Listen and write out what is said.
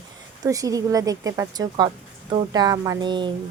তো সিঁড়িগুলো দেখতে পাচ্ছ কতটা মানে।